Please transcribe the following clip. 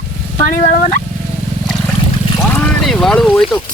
પાણી વાળવાના. પાણી વાળવું હોય તો.